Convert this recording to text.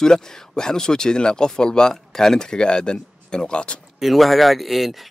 Waxaan usoo jeedin lahaa qof walba kaalinta kaga aadan inuu qaato. Wahagaag.